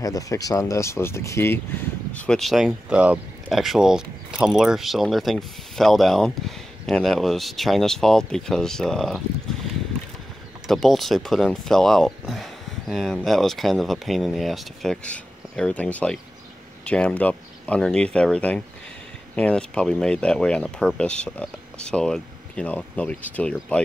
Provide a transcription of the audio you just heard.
Had to fix on this was the key switch thing. The actual tumbler cylinder thing fell down, and that was China's fault because the bolts they put in fell out, and that was kind of a pain in the ass to fix. Everything's like jammed up underneath everything, and it's probably made that way on a purpose, so you know nobody can steal your bike.